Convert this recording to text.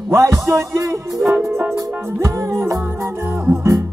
Why should ye? I really wanna know.